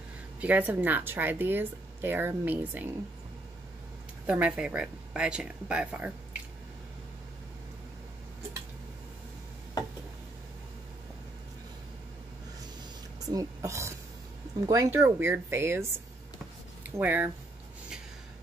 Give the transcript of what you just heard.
If you guys have not tried these, they are amazing. They're my favorite by far. I'm going through a weird phase where